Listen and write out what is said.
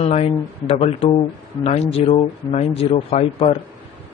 992290905 पर।